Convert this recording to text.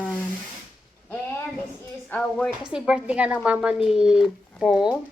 And this is our, kasi birthday nga ng mama ni Paul.